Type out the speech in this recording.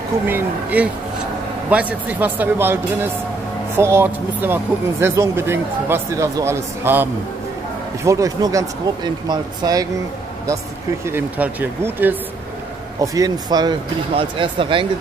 Kumin. Ich weiß jetzt nicht, was da überall drin ist. Vor Ort müsst ihr mal gucken, saisonbedingt, was die da so alles haben. Ich wollte euch nur ganz grob eben mal zeigen, dass die Küche eben halt hier gut ist. Auf jeden Fall bin ich mal als Erster reingegangen.